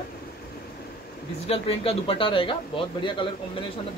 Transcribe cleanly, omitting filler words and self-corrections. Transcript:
Digital print का दुपट्टा रहेगा, बहुत बढ़िया कलर कॉम्बिनेशन है।